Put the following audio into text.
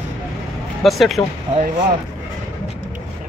بس سیټ شو. أيوه.